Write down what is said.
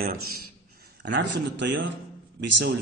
بيتغيرش. أنا عارف ان التيار بيساوي.